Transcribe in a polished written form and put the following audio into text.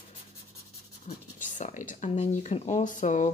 on each side. And then you can also